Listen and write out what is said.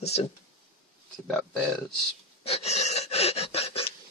It's about bears.